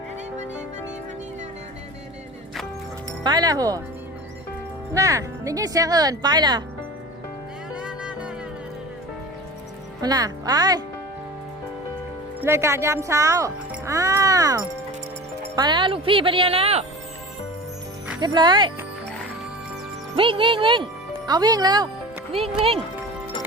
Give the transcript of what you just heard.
ไปแล้วโห น่ะได้ยินเสียงเอิญไปละ มาน่ะไป รายการยามเช้า อ้าว ไปแล้วลูกพี่ไปเรียนแล้ว เรียบร้อย วิ่งวิ่งวิ่งเอาวิ่งแล้ว วิ่งวิ่ง